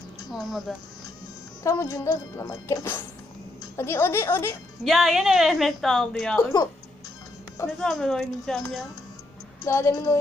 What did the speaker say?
Olmadı. Tam ucunda zıplamak gerek. Hadi hadi hadi. Ya yine Mehmet de aldı ya. Ne zaman ben oynayacağım ya? Daha demin.